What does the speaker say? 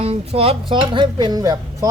ซอสให้เป็นแบบซอส